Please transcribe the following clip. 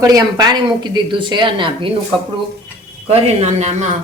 આમ પાણી મૂકી દીધું છે અને આ ભીનું કપડું કરીને અને આમાં.